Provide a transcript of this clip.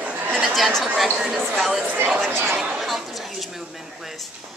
The dental record as well as the electronic health. There's a huge movement with